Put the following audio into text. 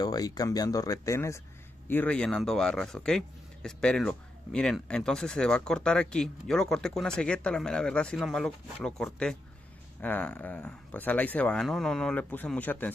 Ahí cambiando retenes y rellenando barras, ¿ok? Espérenlo. Miren, entonces se va a cortar aquí. Yo lo corté con una segueta, la mera verdad, así nomás lo corté. Pues a la y se va, ¿no? No le puse mucha atención.